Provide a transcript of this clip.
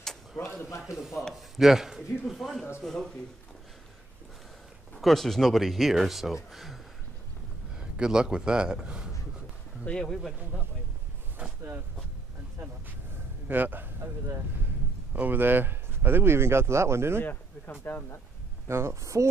Right at the back of the park. Yeah. If you can find us, we'll help you. Of course, there's nobody here, so good luck with that. So yeah, we went all that way. That's the antenna. Yeah. Over there. Over there. I think we even got to that one, didn't we? Yeah, we come down that. Four.